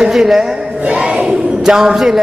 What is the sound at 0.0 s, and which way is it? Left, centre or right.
Speech, centre.